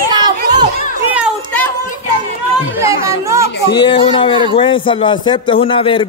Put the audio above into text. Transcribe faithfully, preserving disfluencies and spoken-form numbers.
Y a usted un señor le ganó. Sí, es una vergüenza, lo acepto, es una vergüenza.